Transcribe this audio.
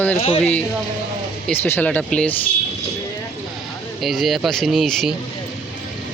আমাদের খুবই স্পেশাল একটা প্লেস। এই যে অ্যাপাচি নিয়েছি।